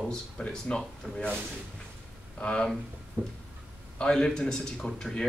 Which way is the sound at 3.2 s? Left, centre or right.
Right.